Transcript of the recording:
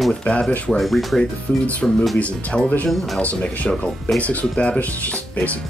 With Babish, where I recreate the foods from movies and television. I also make a show called Basics with Babish. It's just basic